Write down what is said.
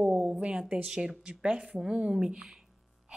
venha ter cheiro de perfume.